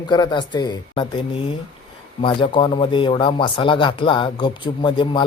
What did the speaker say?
करत असते ना. त्यांनी माझ्या कॉर्नमध्ये एवढा मसाला घातला गपचूपमध्ये मला.